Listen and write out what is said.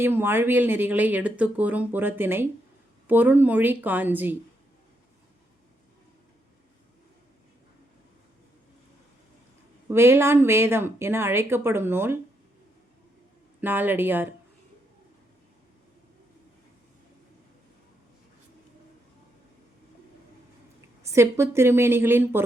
வாழ்வியல் நெறிகளை எடுத்துக் கூறும் புறத்திணை பொருண்மொழிக் காஞ்சி. வேளாண் வேதம் என அழைக்கப்படும் நூல் நாலடியார். செப்புத் திருமேனிகளின்.